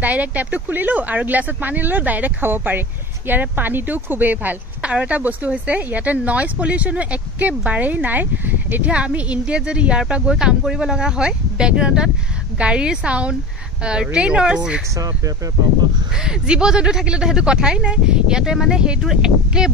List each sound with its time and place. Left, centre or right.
0.0 s speech: centre
16.3 s speech: centre